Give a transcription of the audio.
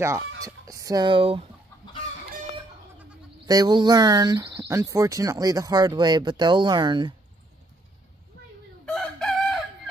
Shocked. So they will learn, unfortunately, the hard way, but they'll learn.